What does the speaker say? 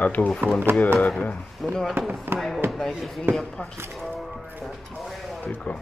A two phone together, that, yeah. No, no, a two phone, but like it's in your pocket. Pick up.